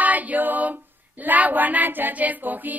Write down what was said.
Yo, la guanacha escogí.